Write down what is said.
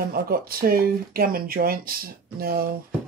I've got two gammon joints. Now,